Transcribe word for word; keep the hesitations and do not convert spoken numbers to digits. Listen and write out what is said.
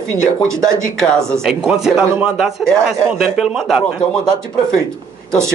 Definir a quantidade de casas. Enquanto você está no mandato, você está é, respondendo é, pelo mandato. né? Pronto, É o mandato de prefeito. Então, assim,